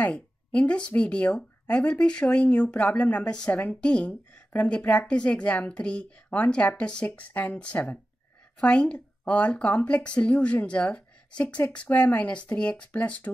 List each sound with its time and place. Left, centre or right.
0.0 s speech: centre